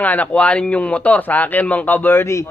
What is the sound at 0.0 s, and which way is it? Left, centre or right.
Speech, left.